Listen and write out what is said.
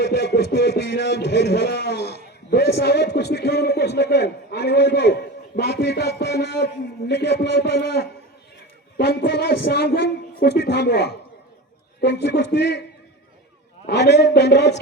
त्या कुस्तीवरती इनाम जाहीर झाला. बेसावध कुस्ती खेळू नकोस लखन आणि वैभव. माती टाकताना, निकेप लावताना पंचाला सांगून कुस्ती थांबवा तुमची कुस्ती. आणि धनराज.